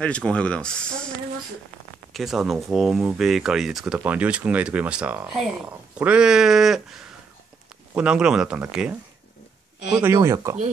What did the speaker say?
はい、りょうちくんおはようございます。おはようございます。今朝のホームベーカリーで作ったパン、りょうちくんが焼いてくれました。はいはい。これ何グラムだったんだっけ？これが400か。